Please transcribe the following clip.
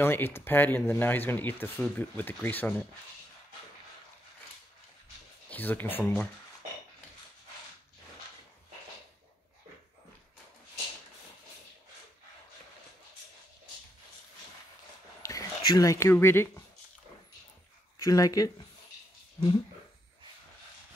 Only ate the patty, and then now he's going to eat the food with the grease on it. He's looking for more. Do you like it, Riddick? Do you like it? Mm-hmm.